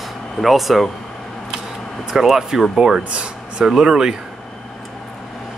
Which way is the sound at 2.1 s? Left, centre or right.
Centre.